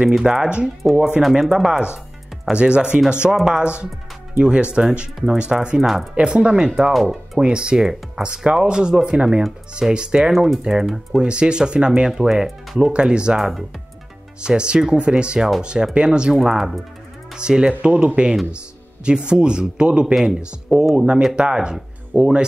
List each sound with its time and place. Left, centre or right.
0.1 s speech: centre
5.8 s speech: centre
6.1 s speech: right
6.9 s speech: centre
7.3 s speech: centre
10.3 s speech: centre
13.4 s speech: centre
14.4 s speech: centre
22.1 s speech: right